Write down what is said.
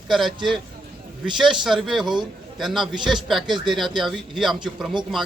शेतकऱ्याचे विशेष सर्वे होऊन त्यांना विशेष पॅकेज देण्यात यावी, ही आमची प्रमुख मागणी.